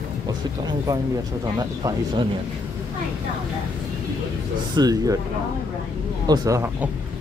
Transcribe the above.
我是高雄观音列车长，在112年4月22号。